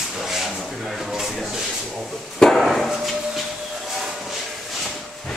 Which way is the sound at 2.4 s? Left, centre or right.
Centre.